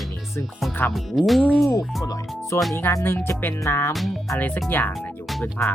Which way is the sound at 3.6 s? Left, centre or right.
Left.